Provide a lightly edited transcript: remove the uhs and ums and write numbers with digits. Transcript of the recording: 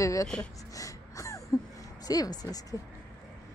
Ветра. Sí, pues es que.